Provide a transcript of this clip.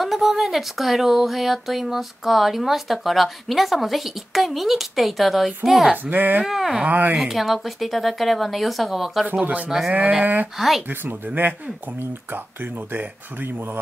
んな場面で使えるお部屋といいますか、ありましたから、皆さんもぜひ一回見に来ていただいて、そうですね。はい。見学していただければね、良さがわかると思いますので。はい。ですのでね、古民家というので古いものが